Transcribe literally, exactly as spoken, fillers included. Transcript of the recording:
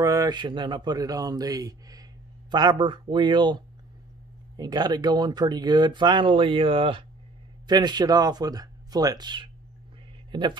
Brush, and then I put it on the fiber wheel and got it going pretty good. Finally, uh, finished it off with Flitz. And that